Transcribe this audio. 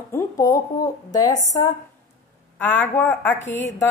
Um pouco dessa água aqui